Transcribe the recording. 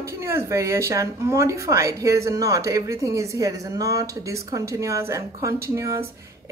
Continuous variation modified. Here is a not, everything is here is a not, discontinuous and continuous.